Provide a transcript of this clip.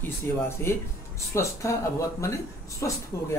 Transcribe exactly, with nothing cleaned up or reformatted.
की सेवा से स्वस्थ अभवत माने स्वस्थ हो गया।